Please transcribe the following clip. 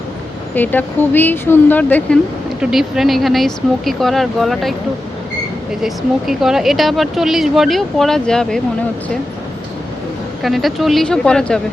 এটা খুবই সুন্দর দেখেন, একটু ডিফারেন্ট। এখানে স্মোকি করা, আর গলাটা একটু এই যে স্মোকি করা। এটা আবার 40 বডিও পরা যাবে মনে হচ্ছে, কারণ এটা 40ও পরা যাবে।